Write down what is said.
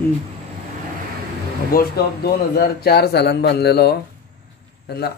Bus stop 2004 सालान बांदलेलो तेन्ना.